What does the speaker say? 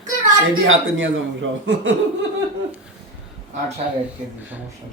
এটি হাতে নিয়ে যাবো সব। 8 8.5 কেজি সমস্যা।